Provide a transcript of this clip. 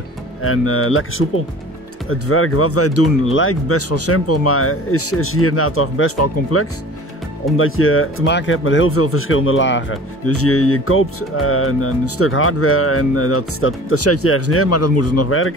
En lekker soepel. Het werk wat wij doen lijkt best wel simpel, maar is hierna toch best wel complex. Omdat je te maken hebt met heel veel verschillende lagen. Dus je koopt een stuk hardware en dat zet je ergens neer, maar dat moet het nog werken.